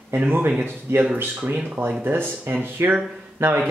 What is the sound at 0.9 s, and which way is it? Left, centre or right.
Speech, right.